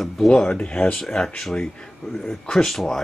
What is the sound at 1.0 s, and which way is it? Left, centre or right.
Speech, centre.